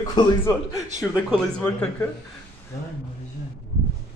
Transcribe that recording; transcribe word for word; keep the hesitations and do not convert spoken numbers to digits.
Kola izi var. Şurada kola izi var kanka.